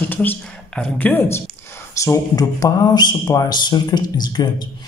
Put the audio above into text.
Are good. So the power supply circuit is good.